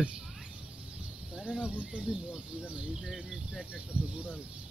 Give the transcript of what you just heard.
তাই না, ফোন তো দিন, অসুবিধা নাই। এই যে একটা তো।